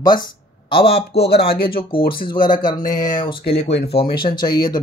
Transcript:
बस अब आपको अगर आगे जो कोर्सेज वगैरह करने हैं उसके लिए कोई इन्फॉर्मेशन चाहिए तो।